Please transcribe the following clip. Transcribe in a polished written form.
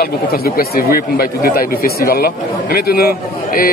Gon konferans de près, se vre, pou nou bay tout detay de festival la. Men mentnan,